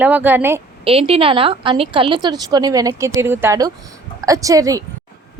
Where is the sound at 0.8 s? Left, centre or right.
Right.